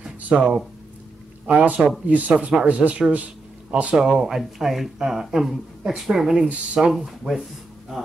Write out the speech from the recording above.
So I also use surface mount resistors. Also, I am experimenting some with